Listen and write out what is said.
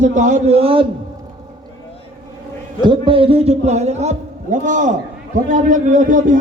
สกอยเรือน ขึ้นไปที่จุดปล่อยเลยครับ แล้วก็ขออนุญาตเรียกเรือเที่ยวที่